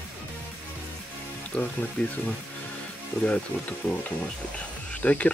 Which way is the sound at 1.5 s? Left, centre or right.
Left.